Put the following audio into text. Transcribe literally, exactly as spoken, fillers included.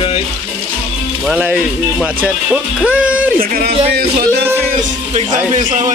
Malai macet. Sekarang face, water face, pizza face.